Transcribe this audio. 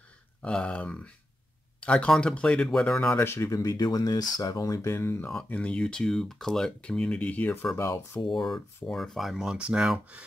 I contemplated whether or not I should even be doing this. I've only been in the YouTube community here for about four or 5 months now.